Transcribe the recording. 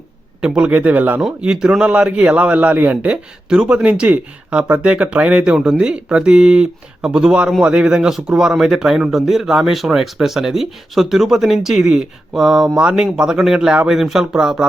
టెంపుల్కి అయితే వెళ్ళాను. ఈ తిరునల్లారికి ఎలా వెళ్ళాలి అంటే తిరుపతి నుంచి ప్రత్యేక ట్రైన్ అయితే ఉంటుంది. ప్రతి బుధవారము అదేవిధంగా శుక్రవారం అయితే ట్రైన్ ఉంటుంది, రామేశ్వరం ఎక్స్ప్రెస్ అనేది. సో తిరుపతి నుంచి ఇది మార్నింగ్ 11:55.